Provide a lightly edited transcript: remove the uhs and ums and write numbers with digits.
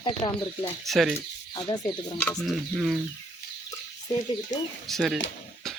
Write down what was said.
பட்டை கிராம்பு இருக்குல்ல, சரி. அதான் சேர்த்துக்கிறோம் ஃபஸ்ட்டு. ம் ம் சேர்த்துக்கிட்டு. சரி.